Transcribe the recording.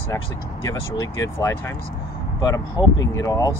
And actually give us really good fly times. But I'm hoping it'll also